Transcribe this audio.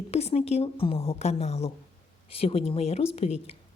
Підписників мого каналу. Сьогодні моя розповідь.